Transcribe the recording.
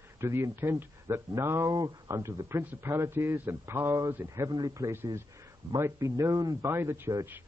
To the intent that now unto the principalities and powers in heavenly places might be known by the church.